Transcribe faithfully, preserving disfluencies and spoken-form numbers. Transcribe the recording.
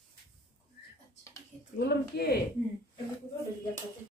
বললাম কি।